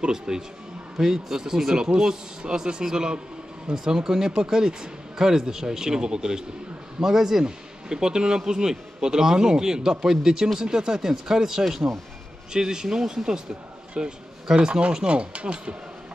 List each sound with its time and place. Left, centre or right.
0.0 s a man's voice: centre